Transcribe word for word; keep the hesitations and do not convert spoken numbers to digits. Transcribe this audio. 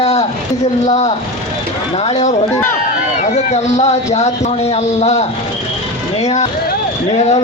ಇಲ್ಲ. ನಾಳೆ ಅವ್ರು ಹೊಡಿ ಅದಕ್ಕೆಲ್ಲ ಜಾತಿ ಅಲ್ಲ. ನೇಹ. ನೀವೆಲ್ಲ.